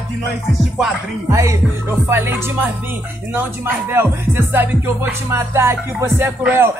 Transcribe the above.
Aqui não existe quadrinho. Aí, eu falei de Marvin e não de Marvel. Cê sabe que eu vou te matar, que você é cruel.